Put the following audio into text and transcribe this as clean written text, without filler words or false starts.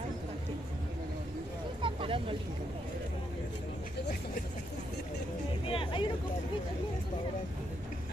Mira, hay uno con.